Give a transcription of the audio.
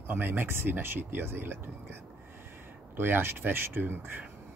Amely megszínesíti az életünket. Tojást festünk,